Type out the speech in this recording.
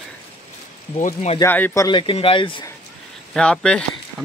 बहुत मज़ा आई पर लेकिन गाइस यहाँ पे।